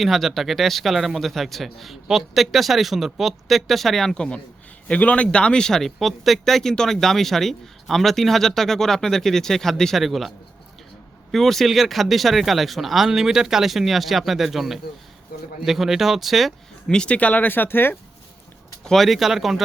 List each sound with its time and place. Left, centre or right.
0.0 s speech: centre
16.9 s speech: centre
18.9 s speech: centre